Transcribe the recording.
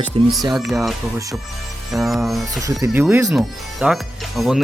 Бачите, місця для того, щоб сушити білизну, так, вони.